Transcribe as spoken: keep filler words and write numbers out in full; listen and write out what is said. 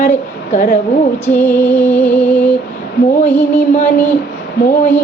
મારે કરવું છે. મોહિની મની મોહિ.